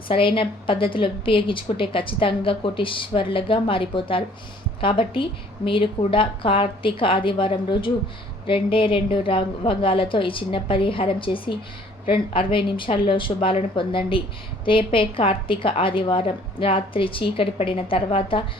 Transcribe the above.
సరైన పద్ధతిలో ఉపయోగించుకుంటే ఖచ్చితంగా కోటీశ్వరులుగా మారిపోతారు. కాబట్టి మీరు కూడా కార్తీక ఆదివారం రోజు రెండే రెండు వంగాలతో ఈ చిన్న పరిహారం చేసి 60 నిమిషాల్లో శుభాలను పొందండి. రేపే కార్తీక ఆదివారం రాత్రి చీకటి పడిన తర్వాత.